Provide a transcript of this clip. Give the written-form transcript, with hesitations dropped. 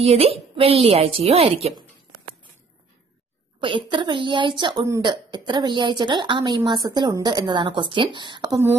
തീയതി വെള്ളിയാഴ്ചയോ ആയിരിക്കും. അപ്പൊ എത്ര വെള്ളിയാഴ്ച ഉണ്ട്, എത്ര വെള്ളിയാഴ്ചകൾ ആ മെയ് മാസത്തിൽ ഉണ്ട് എന്നതാണ് ക്വസ്റ്റ്യൻ. അപ്പൊ